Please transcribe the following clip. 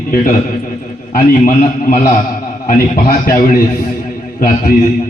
भेटत आणि मला आणि पहा, त्यावेळेस रात्री.